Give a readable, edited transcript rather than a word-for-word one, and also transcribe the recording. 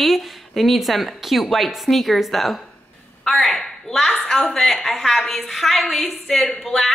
They need some cute white sneakers though. All right, last outfit, I have these high-waisted black